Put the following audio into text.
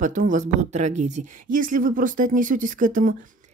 Потом у вас будут трагедии. Если вы просто отнесетесь к этому.